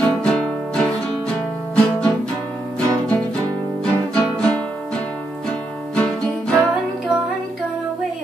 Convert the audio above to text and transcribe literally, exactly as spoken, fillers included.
You're gone, gone, gone away.